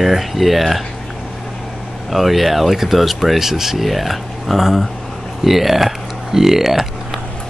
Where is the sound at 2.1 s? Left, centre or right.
Centre.